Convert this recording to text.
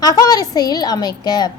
அகவரிசையில் அமைக்க.